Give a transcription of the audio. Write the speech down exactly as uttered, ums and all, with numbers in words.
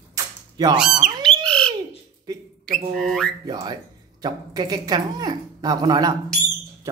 Giỏi. Peekaboo, giỏi. Chọc cái cái cắn à. Nào con nói nào.